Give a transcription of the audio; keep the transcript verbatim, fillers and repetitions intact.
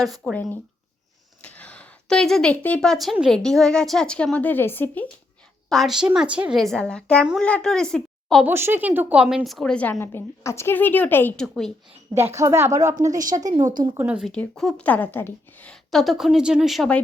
Serve করে নিই। তো এই যে দেখতেই পাচ্ছেন, রেডি হয়ে গেছে আজকে আমাদের রেসিপি পার্শে মাছের রেজালা। কেমন লাগলো রেসিপি অবশ্যই কিন্তু কমেন্টস করে জানাবেন। আজকের ভিডিওটা এইটুকুই, দেখা হবে আবারও আপনাদের সাথে নতুন কোনো ভিডিও খুব তাড়াতাড়ি। ততক্ষণের জন্য সবাই।